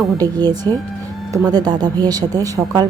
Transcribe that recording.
ঘটে গিয়েছে তোমাদের দাদা ভাইয়ের সাথে। সকাল।